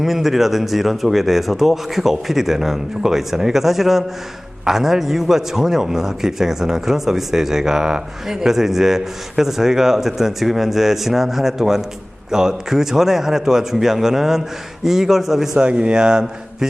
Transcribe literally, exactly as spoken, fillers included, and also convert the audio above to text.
국민들이라든지 이런 쪽에 대해서도 학회가 어필이 되는 효과가 있잖아요. 그러니까 사실은 안 할 이유가 전혀 없는 학회 입장에서는 그런 서비스예요, 저희가. 네네. 그래서 이제, 그래서 저희가 어쨌든 지금 현재 지난 한 해 동안, 어, 그 전에 한 해 동안 준비한 거는 이걸 서비스하기 위한.